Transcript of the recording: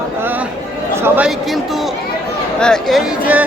সবাই কিন্তু এই যে।